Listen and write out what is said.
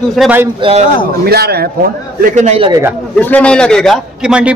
दूसरे भाई मिला रहे हैं फोन, लेकिन नहीं लगेगा, इसलिए नहीं लगेगा कि मंडी।